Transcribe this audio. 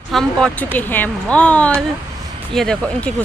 हम पहुंच चुके हैं मॉल। ये देखो इनकी।